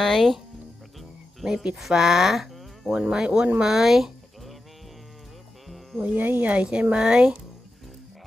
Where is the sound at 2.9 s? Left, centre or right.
Centre.